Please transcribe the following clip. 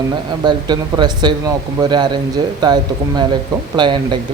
Belt ഒന്ന് press ചെയ്ത് നോക്കുമ്പോൾ ഒരു അരഞ്ച് താഴത്തേക്കും മേലേക്കും പ്ലേ ഉണ്ടെങ്കിൽ.